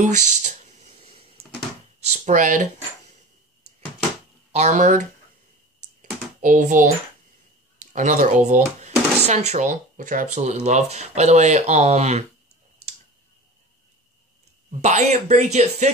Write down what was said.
Boost, spread, armored, oval, another oval, central, which I absolutely love. By the way, buy it, break it, fix.